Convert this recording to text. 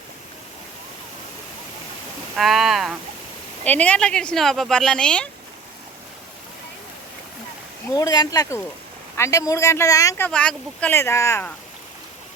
ఎన్ని గంటలకు ఇడిచినావు అబ్బా బర్లని? 3 గంటలకు. అంటే 3 గంటల దాకా బాగా బుక్కలేదా?